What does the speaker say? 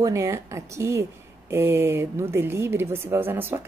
Né, aqui no delivery, você vai usar na sua